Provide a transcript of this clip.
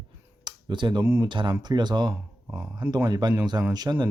요새 너무 잘 안 풀려서 한동안 일반 영상은 쉬었는데.